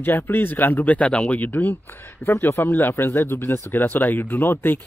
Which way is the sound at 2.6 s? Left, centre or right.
Left.